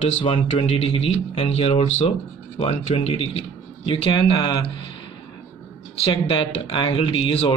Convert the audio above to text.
It is 120 degree, and here also 120 degree. You can check that angle D is